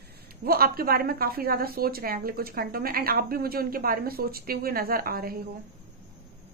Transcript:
वो आपके बारे में काफी ज्यादा सोच रहे हैं अगले कुछ घंटों में, एंड आप भी मुझे उनके बारे में सोचते हुए नजर आ रहे हो।